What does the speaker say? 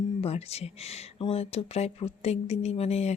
বাড়ছে। আমাদের তো প্রায় প্রত্যেক দিনই মানে।